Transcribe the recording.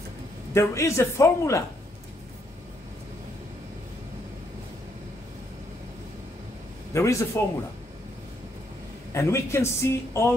There is a formula. There is a formula. And we can see all.